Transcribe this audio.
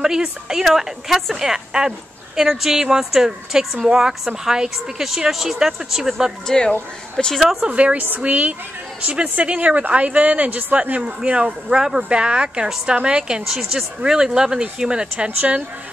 Somebody who's, you know, has some energy, wants to take some walks, some hikes, because, you know, that's what she would love to do. But she's also very sweet. She's been sitting here with Ivan and just letting him, you know, rub her back and her stomach, and she's just really loving the human attention.